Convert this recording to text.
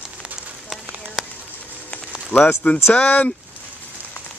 Less than 10.